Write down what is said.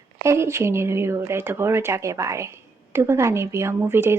အဲ့ဒီအခြေအနေလေးတွေကိုလည်းသဘောတော့ကျခဲ့ပါတယ်။သူ့ဘက်ကနေပြီးတော့ movie date။